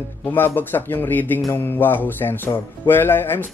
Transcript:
Bumabagsak yung reading ng Wahoo sensor. Well, I'm